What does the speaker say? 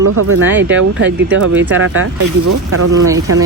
হবে না, এটা উঠাই দিতে হবে, এই চারাটা দিব, কারণ এখানে।